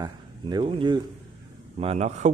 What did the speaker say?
Nếu như mà nó không.